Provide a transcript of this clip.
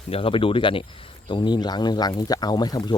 เดี๋ยวเราไปดูด้วยกันนี่ตรงนี้หลังนึงหลังนี้จะเอาไหมท่านผู้ชม